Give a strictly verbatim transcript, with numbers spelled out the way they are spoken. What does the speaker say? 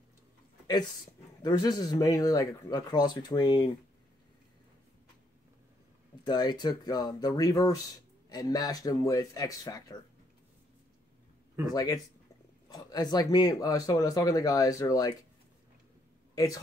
It's the Resistance is mainly like a, a cross between. The, I took um, the Reverse and mashed them with X Factor. Hmm. It's like it's, it's like me. Uh, so when I was talking to the guys, they're like, it's.